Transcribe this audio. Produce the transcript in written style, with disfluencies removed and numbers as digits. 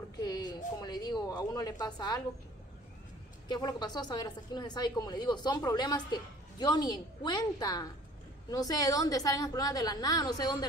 Porque, como le digo, a uno le pasa algo. ¿Qué fue lo que pasó? Saber, hasta aquí no se sabe. Y como le digo, son problemas que yo ni en cuenta. No sé de dónde salen los problemas de la nada, no sé dónde.